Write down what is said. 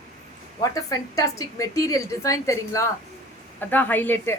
What a fantastic material design தெரியுங்களா? அதான் highlight.